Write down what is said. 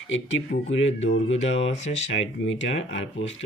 একটি পুকুরের দৈর্ঘ্য দেওয়া আছে 60 মিটার আর প্রস্থ।